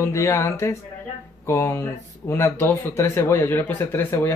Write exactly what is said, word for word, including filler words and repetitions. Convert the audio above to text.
Un día antes con unas dos o tres cebollas. Yo le puse tres cebollas.